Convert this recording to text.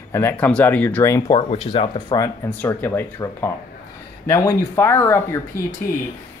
And that comes out of your drain port, which is out the front, and circulate through a pump. Now, when you fire up your PT,